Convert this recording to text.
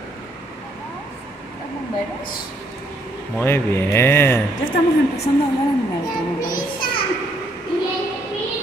Los bomberos. Muy bien. Ya estamos empezando a hablar en neutro, me parece.